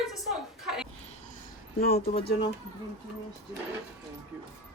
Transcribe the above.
No, তোমার জন্য green tea নিয়ে এসেছি।